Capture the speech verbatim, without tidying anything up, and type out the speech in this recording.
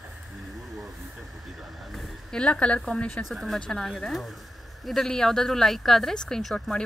ಎಲ್ಲ colour combinations ತುಂಬ ಚೆನ್ನಾಗಿದೆ. ಇದರಲ್ಲಿ ಯಾವುದಾದ್ರೂ ಲೈಕ್ ಆದರೆ ಸ್ಕ್ರೀನ್ಶಾಟ್ ಮಾಡಿ.